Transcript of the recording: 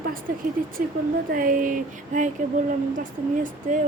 Pasta খেতে ইচ্ছে করলো, তাই ভাইকে বললাম পাস্তা নিয়ে আসতে।